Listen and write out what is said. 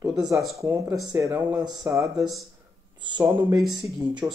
Todas as compras serão lançadas só no mês seguinte, ou